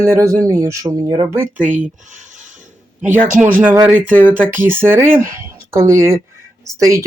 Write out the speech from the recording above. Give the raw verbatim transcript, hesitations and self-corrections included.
Не розумію, що мені робити і як можна варити такі сири, коли стоїть.